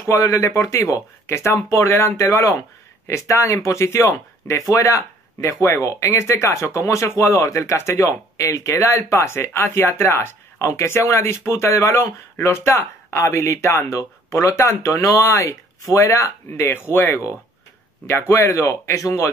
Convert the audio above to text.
Jugadores del Deportivo que están por delante del balón están en posición de fuera de juego. En este caso, como es el jugador del Castellón el que da el pase hacia atrás, aunque sea una disputa de balón, lo está habilitando. Por lo tanto, no hay fuera de juego. De acuerdo, es un gol.